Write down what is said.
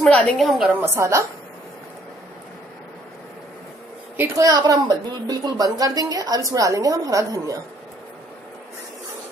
इसमें डालेंगे हम गरम मसाला। हीट को यहाँ पर हम बिल्कुल बंद कर देंगे। अब इसमें डालेंगे हम हरा धनिया।